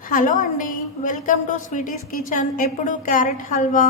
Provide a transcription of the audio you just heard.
Hello అండి, welcome to Sweeties kitchen. ఎప్పుడు carrot halwa.